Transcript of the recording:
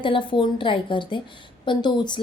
त्याला phone try करते, पण तो उचलत.